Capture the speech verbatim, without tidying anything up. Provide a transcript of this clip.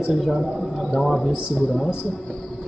Ele já dá um aviso de segurança.